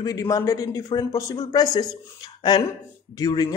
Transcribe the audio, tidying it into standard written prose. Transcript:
Be demanded in different possible prices and during.